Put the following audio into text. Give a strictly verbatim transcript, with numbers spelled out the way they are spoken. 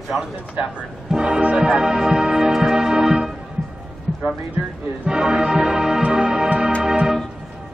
Jonathan Stafford, Melissa Adams, and Kurt Swanson. Drum major is Mauricio.